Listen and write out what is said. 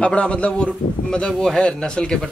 अपना मतलब वो है नस्ल के।